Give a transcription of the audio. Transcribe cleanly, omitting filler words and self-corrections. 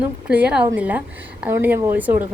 Clear ആവുന്നില്ല, അതുകൊണ്ട് ഞാൻ വോയിസ് കൊടുക്കുന്നു.